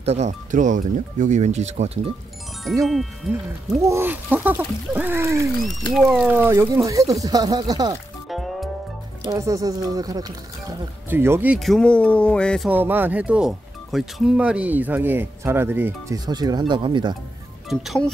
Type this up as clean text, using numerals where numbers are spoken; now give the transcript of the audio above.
다가 들어가거든요. 여기 왠지 있을 것 같은데. 안녕. 우와, 우와, 여기만 해도 자라가. 알았어, 알았어, 알았어, 가라, 가라, 가라. 지금 여기 규모에서만 해도 거의 1000마리 이상의 자라들이 이제 서식을 한다고 합니다. 지금 청수.